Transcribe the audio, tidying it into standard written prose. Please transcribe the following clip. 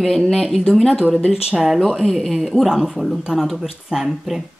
Divenne il dominatore del cielo e Urano fu allontanato per sempre.